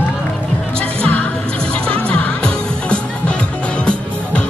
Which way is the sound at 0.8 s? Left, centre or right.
Left.